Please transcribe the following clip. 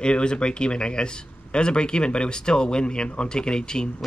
It was a break even, I guess. It was a break even, but it was still a win, man, on ticket 18.